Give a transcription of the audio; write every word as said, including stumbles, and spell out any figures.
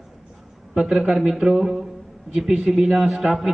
પત્રકાર મિત્રો, જીપીસીબીના સ્ટાફ.